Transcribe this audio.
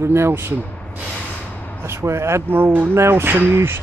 Nelson. That's where Admiral Nelson used